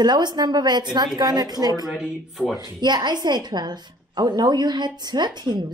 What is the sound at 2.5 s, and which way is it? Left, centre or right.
A woman's voice, right.